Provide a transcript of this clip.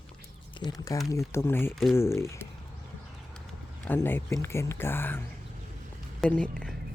แกนกลางอยู่ตรงไหนเอ่ย อันไหนเป็นแกนกลาง อันนี้